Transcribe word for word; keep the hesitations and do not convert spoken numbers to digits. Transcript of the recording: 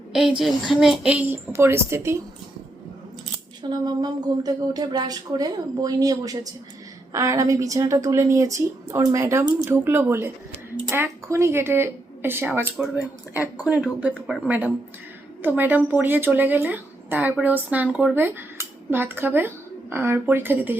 এই যে এখানে এই পরিস্থিতি। সোনা মাম্মাম ঘুম থেকে উঠে ব্রাশ করে বই নিয়ে বসেছে, আর আমি বিছানাটা তুলে নিয়েছি। ওর ম্যাডাম ঢুকলো বলে এক্ষুনি গেটে এসে আওয়াজ করবে, এক্ষুনি ঢুকবে ম্যাডাম। তো ম্যাডাম পড়িয়ে চলে গেলে তারপরে ও স্নান করবে, ভাত খাবে আর পরীক্ষা দিতে।